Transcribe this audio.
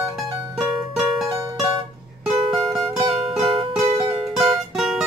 (no speech)